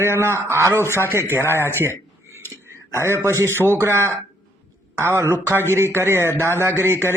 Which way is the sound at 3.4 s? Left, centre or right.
Left.